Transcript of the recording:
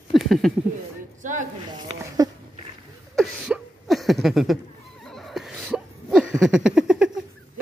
तो यार ये चाय खंडा।